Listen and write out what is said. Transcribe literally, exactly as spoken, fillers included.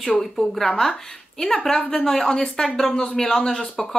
i pół grama. I naprawdę no, on jest tak drobno zmielony, że spokojnie.